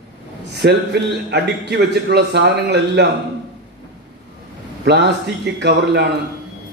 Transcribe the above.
സെൽഫിൽ അടുക്കി വെച്ചിട്ടുള്ള സാധനങ്ങളെല്ലാം പ്ലാസ്റ്റിക് കവറിലാണ്.